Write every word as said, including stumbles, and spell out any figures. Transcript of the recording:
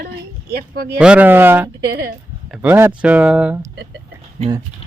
એક પગ. ભરો ભરશો.